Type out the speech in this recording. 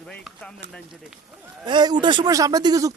এই উঠার সময় সামনের দিকে ঝুঁকতে।